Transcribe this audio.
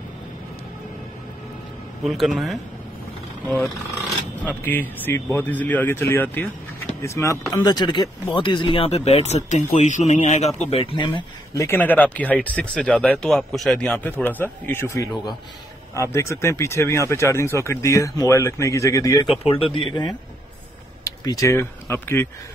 पुल करना है और आपकी सीट बहुत इजीली आगे चली जाती है। इसमें आप अंदर चढ़ के बहुत इजीली यहाँ पे बैठ सकते हैं, कोई इशू नहीं आएगा आपको बैठने में। लेकिन अगर आपकी हाइट 6 से ज़्यादा है तो आपको शायद यहाँ पे थोड़ा सा इशू फील होगा। आप देख सकते हैं पीछे भी यहाँ पे चार्जिंग सॉकेट दी है, मोबाइल रखने की जगह दी है, कप होल्डर दिए गए हैं पीछे आपकी।